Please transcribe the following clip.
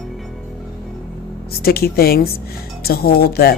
sticky things to hold that